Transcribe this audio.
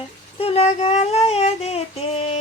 तुला घालाय देते.